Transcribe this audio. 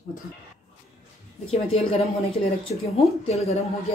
देखिए मैं तेल गरम होने के लिए रख चुकी हूँ। तेल गरम हो गया।